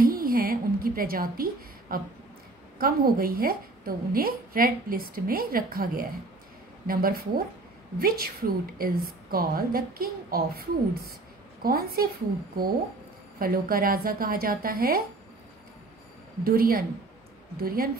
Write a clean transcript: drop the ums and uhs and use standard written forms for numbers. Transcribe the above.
नहीं है, उनकी प्रजाति अब कम हो गई है, तो उन्हें रेड लिस्ट में रखा गया है। Number 4, which fruit is called the king of fruits? कौन से फ्रूट को फलों का राजा कहा जाता है? डुरियन। डुरियन।